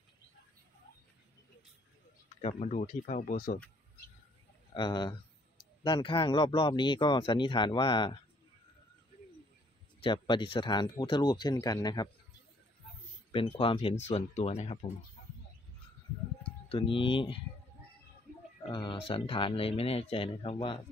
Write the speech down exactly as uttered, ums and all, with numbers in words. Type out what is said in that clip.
กลับมาดูที่พระอุโบสถ ด้านข้างรอบๆนี้ก็สันนิษฐานว่า จะประดิษฐานพระพุทธรูปเช่นกันนะครับ เป็นความเห็นส่วนตัวนะครับผม ตัวนี้ สันฐานเลยไม่แน่ใจนะครับว่า